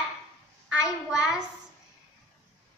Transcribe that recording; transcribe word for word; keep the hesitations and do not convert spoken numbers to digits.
I was.